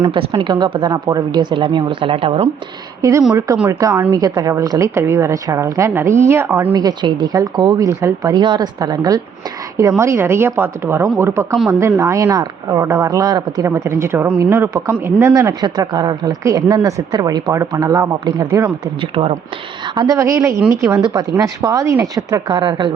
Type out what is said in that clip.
Press பண்ணிக்கோங்க. அப்போ தான் நான் போகிற வீடியோஸ் எல்லாமே உங்களுக்கு அலர்ட்டாக வரும். இது முழுக்க முழுக்க ஆன்மீக தகவல்களை தழுவி வர சேனல்ங்க. நிறைய ஆன்மீக செய்திகள், கோவில்கள், பரிகார ஸ்தலங்கள் இதை மாதிரி நிறைய பார்த்துட்டு வரோம். ஒரு பக்கம் வந்து நாயனாரோட வரலாறை பற்றி நம்ம தெரிஞ்சுட்டு வரோம். இன்னொரு பக்கம் எந்தெந்த நட்சத்திரக்காரர்களுக்கு எந்தெந்த சித்தர் வழிபாடு பண்ணலாம் அப்படிங்கிறதையும் நம்ம தெரிஞ்சுக்கிட்டு வரோம். அந்த வகையில் இன்றைக்கி வந்து பார்த்திங்கன்னா சுவாதி நட்சத்திரக்காரர்கள்.